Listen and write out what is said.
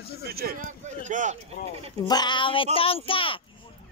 Така. Браво, бе, Тонка!